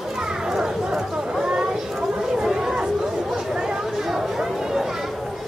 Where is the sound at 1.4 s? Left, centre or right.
Centre.